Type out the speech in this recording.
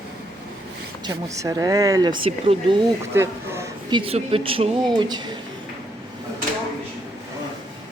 Ще моцарелля, всі продукти, піцу печуть.